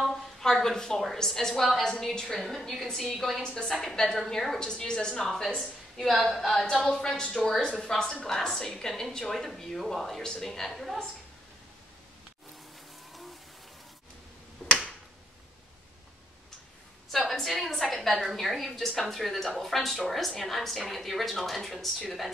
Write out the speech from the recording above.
Hardwood floors, as well as new trim. You can see going into the second bedroom here, which is used as an office, you have double French doors with frosted glass, so you can enjoy the view while you're sitting at your desk. So I'm standing in the second bedroom here. You've just come through the double French doors, and I'm standing at the original entrance to the bedroom.